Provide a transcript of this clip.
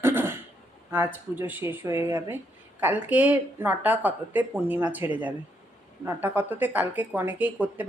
আজ পুজো শেষ হয়ে যাবে। কালকে 9টা কততে পূর্ণিমা ছেড়ে যাবে, 9টা কততে কালকে অনেকেই করতে।